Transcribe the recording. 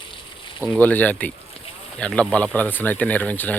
ఒంగోలు జాతి ఎడ్ల బల ప్రదర్శన అయితే నిర్వహించడం.